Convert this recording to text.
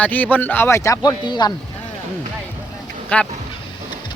าที่เพิ่นเอาไว้จับคนตีกัน ครับ